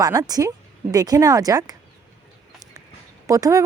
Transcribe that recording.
বানাচ্ছি দেখে নেওয়া যাক। প্রথমে।